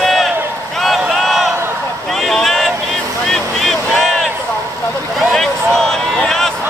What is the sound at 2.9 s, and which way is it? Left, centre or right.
Vehicle, centre.